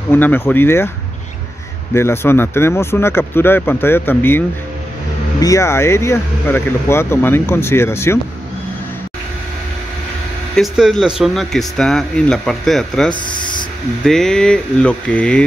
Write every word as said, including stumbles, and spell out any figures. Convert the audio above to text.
Una mejor idea de la zona. Tenemos una captura de pantalla también vía aérea para que lo pueda tomar en consideración. Esta es la zona que está en la parte de atrás de lo que